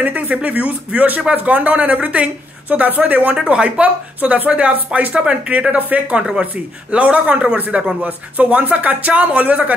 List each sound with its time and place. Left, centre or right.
0.0 s speech: right